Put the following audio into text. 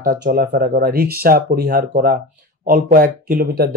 চলাফেরা করা, রিক্সা পরিহার করা, অল্প 1 কিলোমিটার।